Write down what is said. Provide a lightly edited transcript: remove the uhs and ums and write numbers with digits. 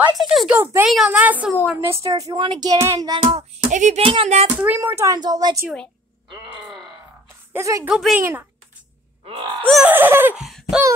Why don't you just go bang on that some more, mister? If you want to get in, then if you bang on that 3 more times, I'll let you in. That's right, go bang on that. Oh,